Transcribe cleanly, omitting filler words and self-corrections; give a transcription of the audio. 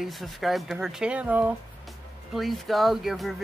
Subscribe to her channel. Please go give her